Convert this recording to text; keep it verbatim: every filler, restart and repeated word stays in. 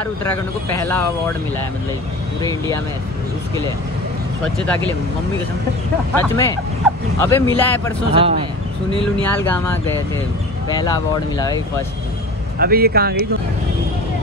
उत्तराखंड को पहला अवार्ड मिला है मतलब पूरे इंडिया में उसके लिए, स्वच्छता के लिए। मम्मी कसम सच में अबे मिला है परसों, सच में सुनील उनियाल गामा गए थे, पहला अवार्ड मिला है फर्स्ट। अबे ये कहाँ गई?